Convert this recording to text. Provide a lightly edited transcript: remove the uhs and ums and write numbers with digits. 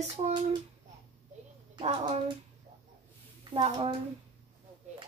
This one, that one, that one.